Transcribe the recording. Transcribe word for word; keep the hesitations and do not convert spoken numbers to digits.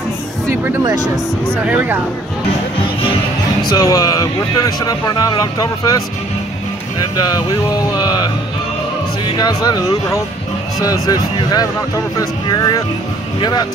Super delicious. So here we go. So uh, we're finishing up our night at Oktoberfest, and uh, we will uh, see you guys later. The Uber Hulk says if you have an Oktoberfest in your area, get out.